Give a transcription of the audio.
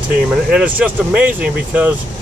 Team. And it's just amazing because